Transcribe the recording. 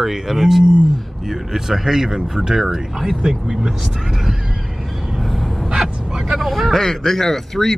And it's a haven for dairy. I think we missed it. That's fucking hilarious. Hey, they have a 3